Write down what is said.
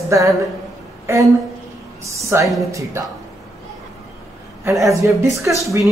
Than n sin theta. And as we have discussed, we